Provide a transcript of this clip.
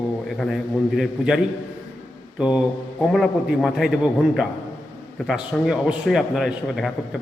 এখানে মন্দিরের পূজারী। তো কমলাপতি মাথায় দেবো ঘন্টা, তো তার সঙ্গে অবশ্যই আপনারা এর সঙ্গে দেখা করতে।